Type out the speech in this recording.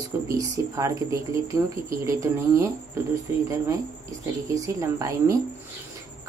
इसको बीच से फाड़ के देख लेती हूँ कि कीड़े तो नहीं है। तो दोस्तों इधर मैं इस तरीके से लंबाई में।